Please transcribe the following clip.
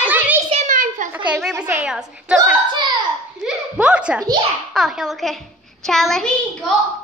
Let me say mine first. Okay, Ruby, say yours. Water! Water? Yeah. Oh, you're lucky. Charlie? We got.